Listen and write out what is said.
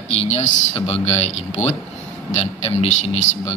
I-nya sebagai input dan M di sini sebagai